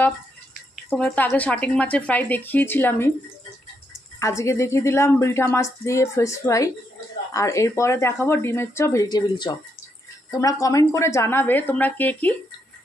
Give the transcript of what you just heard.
তোমরা তো আগে শাটিং মাছের ফ্রাই দেখিয়েছিলামই, আজকে দেখিয়ে দিলাম রিঠা মাছ দিয়ে ফিশ ফ্রাই। আর এরপরে দেখাবো ডিমের chop, vegetable chop. তোমরা কমেন্ট করে জানাবে তোমরা কে কি।